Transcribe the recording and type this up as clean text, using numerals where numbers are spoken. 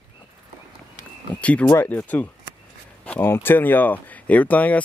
Keep it right there too. I'm telling y'all, everything I